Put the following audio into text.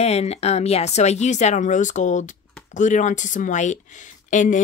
And yeah, so I used that on rose gold, glued it onto some white, and then